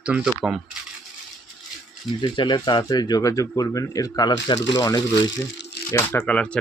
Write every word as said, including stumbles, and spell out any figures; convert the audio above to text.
অত্যন্ত কম। নিতে চাইলে তাড়াতাড়ি যোগাযোগ করবেন। এর কালার চার্টগুলো অনেক রয়েছে। এই একটা কালার চার্ট।